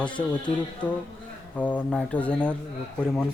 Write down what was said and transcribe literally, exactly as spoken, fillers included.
হচ্ছে অতিরিক্ত নাইট্রোজেনের পরিমাণ।